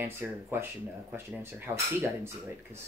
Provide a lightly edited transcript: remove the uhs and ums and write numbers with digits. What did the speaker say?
Answer question, answer how she got into it, because